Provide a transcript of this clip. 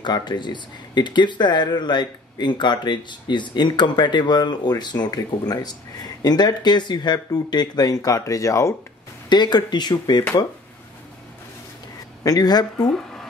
Cartridges. It gives the error like ink cartridge is incompatible or it's not recognized. In that case, you have to take the ink cartridge out, take a tissue paper, and you have to